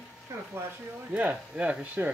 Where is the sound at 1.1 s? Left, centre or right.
Centre.